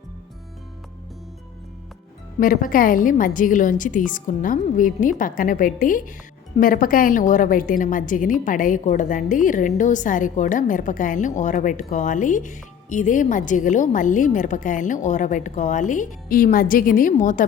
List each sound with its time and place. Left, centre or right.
2.4 s a woman's voice: left